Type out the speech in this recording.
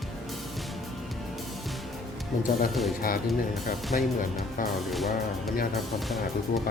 มันจะระเหยช้านิดนึงนะครับ ไม่เหมือนน้ำเปล่าหรือว่าน้ำยาทำความสะอาดทั่วๆไป